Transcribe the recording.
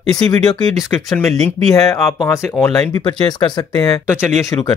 इसी वीडियो की डिस्क्रिप्शन में लिंक भी है, आप वहां से ऑनलाइन भी परचेज कर सकते हैं। तो चलिए शुरू करते।